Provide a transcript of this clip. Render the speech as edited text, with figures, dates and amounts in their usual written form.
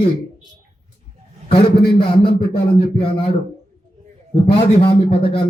కడుపు నిండా అన్నం పెట్టాలని చెప్పి ఆనాడు ఉపాధి హామీ పథకాన్ని.